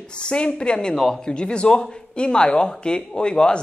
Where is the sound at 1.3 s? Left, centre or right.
Left.